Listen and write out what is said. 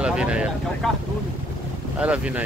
Ela vindo aí, ó. É o cardume. Ela vindo aí.